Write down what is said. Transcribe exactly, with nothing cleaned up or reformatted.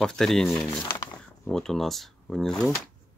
Повторениями. Вот у нас внизу.